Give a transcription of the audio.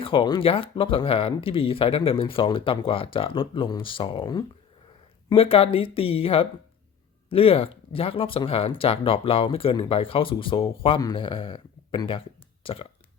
ของยักษ์ลอบสังหารที่มีไซส์ดั้งเดิมเป็น 2 หรือต่ำกว่าจะลดลง 2 เมื่อการ์ดนี้ตีครับ เลือกยักษ์ลอบสังหารจาก drop เราไม่เกิน1ใบเข้าสู่ soul คว่ำนะเป็นยักษ์จาก